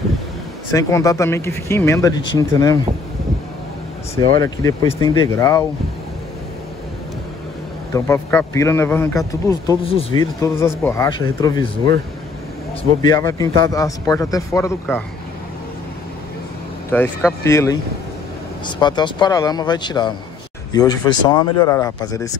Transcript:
Sem contar também que fica emenda de tinta, né? Você olha aqui, depois tem degrau. Então pra ficar pila, né? Vai arrancar todos os vidros, todas as borrachas, retrovisor. Se bobear, vai pintar as portas até fora do carro. Que aí fica pila, hein? Se até os paralamas vai tirar, mano. E hoje foi só uma melhorada, rapaziada. Esse